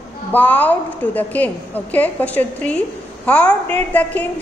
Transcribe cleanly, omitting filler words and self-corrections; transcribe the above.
Bowed to the king. Okay, question 3. How did the king